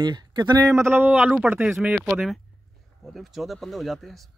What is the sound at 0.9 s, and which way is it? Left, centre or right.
Speech, right.